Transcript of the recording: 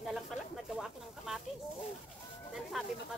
Na lang pala, naggawa ako ng kamatis. Dahil sabi mo.